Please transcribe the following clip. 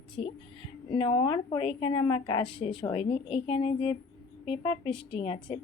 নেওয়ার পরে এখানে আমার কাজ শেষ হয়নি। এখানে যে পেপার পেস্টিং আছে।